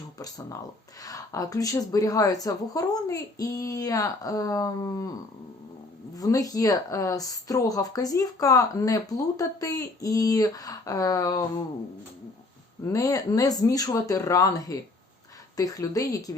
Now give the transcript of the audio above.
Персоналу. Ключі зберігаються в охорони, і в них є строга вказівка не плутати і не змішувати ранги тих людей, які